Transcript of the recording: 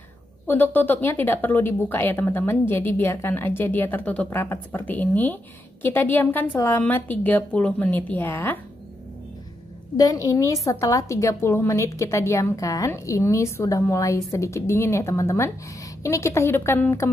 Untuk tutupnya tidak perlu dibuka ya teman-teman, jadi biarkan aja dia tertutup rapat seperti ini. Kita diamkan selama 30 menit ya. Dan ini setelah 30 menit kita diamkan, ini sudah mulai sedikit dingin ya teman-teman. Ini kita hidupkan kembali.